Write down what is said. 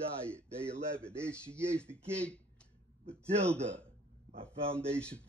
Diet, day 11. There she is, the king, Matilda, my foundation.